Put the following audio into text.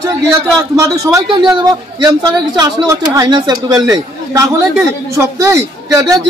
গিয়েছে, তোমাদের সবাইকে নিয়ে যাবো। এম স্যারের কিছু আসলে হচ্ছে ফাইন্যান্স অ্যাপ্রুভেল নেই। তাহলে কি সত্যিই টেটের?